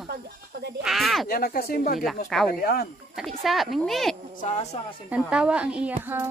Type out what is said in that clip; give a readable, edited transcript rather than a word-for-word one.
Pagadian. Yan nakasimba gyud mo sa Nilakaw. Pagadian. Ati sa mingmi. Sa asa nga simbahan? Nantawa ang iyahang.